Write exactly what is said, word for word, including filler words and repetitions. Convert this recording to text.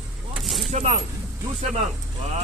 Doucement, doucement. Voilà.